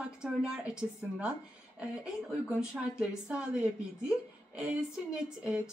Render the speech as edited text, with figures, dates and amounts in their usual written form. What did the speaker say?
Faktörler açısından en uygun şartları sağlayabildiği sünnet.